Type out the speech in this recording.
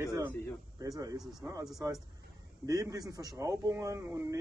Besser ist es. Ne? Also das heißt, neben diesen Verschraubungen und